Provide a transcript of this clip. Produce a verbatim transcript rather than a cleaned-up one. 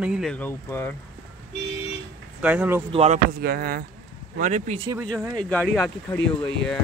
नहीं लेगा ऊपर। गाइस हम लोग दोबारा फंस गए हैं। हमारे पीछे भी जो है एक गाड़ी आके खड़ी हो गई है।